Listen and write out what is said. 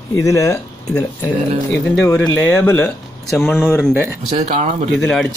ഇതിന്റെ ഒരു ലേബല് ചെമ്മണ്ണൂരിന്റെ പക്ഷെ അത് കാണാൻ പറ്റും. ഇതിൽ.